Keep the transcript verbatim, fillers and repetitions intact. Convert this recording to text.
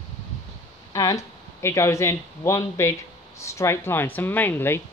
And it goes in one big straight line. So mainly